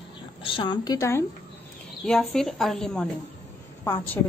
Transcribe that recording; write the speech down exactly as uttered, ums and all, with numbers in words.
शाम के टाइम या फिर अर्ली मॉर्निंग पाँच छः।